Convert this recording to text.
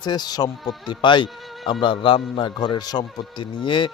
সম্পত্তি পাই, আমরা রান্নাঘরের সম্পত্তি নিয়ে।